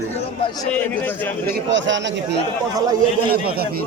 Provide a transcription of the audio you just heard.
এটা কি পচা নাকি পিস? পচা। পিস।